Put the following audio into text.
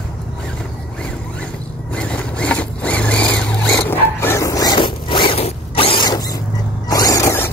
(no speech)